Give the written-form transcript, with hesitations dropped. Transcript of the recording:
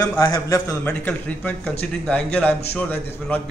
I have left on the medical treatment. Considering the angle, I am sure that this will not be.